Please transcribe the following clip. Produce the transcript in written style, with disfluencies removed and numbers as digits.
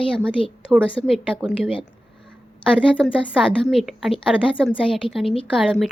यामध्ये थोडंसं मीठ टाकून घेऊयात. अर्धा चमचा साधं मीठ आणि अर्धा चमचा या ठिकाणी मी काळं मीठ.